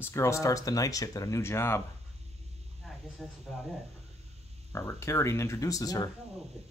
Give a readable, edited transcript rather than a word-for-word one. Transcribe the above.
This girl starts the night shift at a new job. Yeah, I guess that's about it. Robert Carradine introduces her.